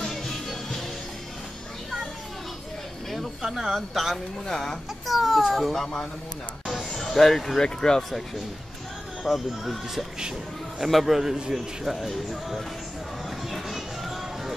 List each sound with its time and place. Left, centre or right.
0.0 s music: centre
3.1 s a sound: centre
3.7 s speech: centre
4.1 s speech: centre
5.0 s baby cry: centre
5.5 s speech: centre
7.0 s speech: centre
7.6 s speech: left
9.2 s speech: centre
13.5 s a sound: centre